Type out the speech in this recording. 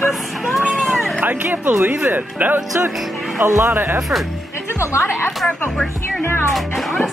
I can't believe it. That took a lot of effort. It took a lot of effort, but we're here now, and honestly,